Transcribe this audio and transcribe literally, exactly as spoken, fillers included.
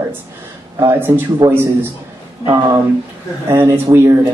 Uh, it's in two voices, um, and it's weird.